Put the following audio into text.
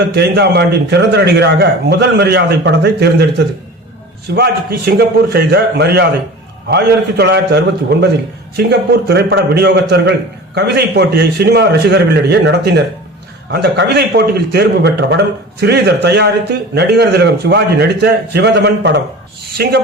25ஆம் ஆண்டின் சிறந்த நடிகராக முதல் மரியாதை படத்தை தேர்ந்தெடுத்தது. சிவாஜிக்கு சிங்கப்பூர் செய்த மரியாதை. 1969இல் சிங்கப்பூர் திரைப்பட விநியோகஸ்தர்கள் கவிதை போட்டியை சினிமா ரசிகர்களிடையே நடத்தினர். அந்த கவிதை போட்டியில் தேர்வு பெற்ற படம் ஸ்ரீதர் தயாரித்து நடிகர் திலகம் சிவாஜி நடித்த சிவதமன் படம்.